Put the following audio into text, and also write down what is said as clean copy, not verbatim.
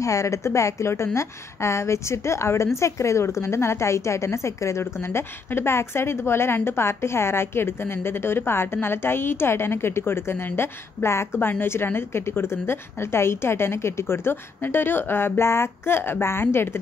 Hair എടുത്ത് ബാക്കിലോട്ടൊന്ന് വെച്ചിട്ട് അവിടെ നിന്ന് സെക്യൂർ ചെയ്ത് കൊടുക്കുന്നുണ്ട്. നല്ല ടൈറ്റായിട്ട് തന്നെ സെക്യൂർ ചെയ്ത് കൊടുക്കുന്നുണ്ട്. എന്നിട്ട് ബാക്ക് സൈഡ് ഇതുപോലെ രണ്ട് പാർട്ട് ഹെയർ ആക്കി എടുക്കുന്നുണ്ട്. എന്നിട്ട് ഒരു പാർട്ട് നല്ല ടൈറ്റായിട്ട് തന്നെ കെട്ടിക്കൊടുക്കുന്നുണ്ട്. ബ്ലാക്ക് ബണ്ണ് വെച്ചിട്ടാണ് കെട്ടിക്കൊടുക്കുന്നത്. നല്ല ടൈറ്റായിട്ട് തന്നെ കെട്ടിക്കൊടുത്തു. എന്നിട്ടൊരു ബ്ലാക്ക് ബാൻഡ് എടുത്തിട്ട്.